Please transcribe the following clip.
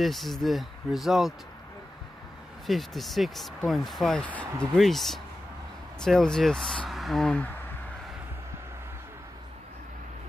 This is the result, 56.5 degrees Celsius on.